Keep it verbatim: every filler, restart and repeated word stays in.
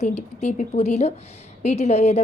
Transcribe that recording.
తీపి పూరీలు వీటిలో ఏదో.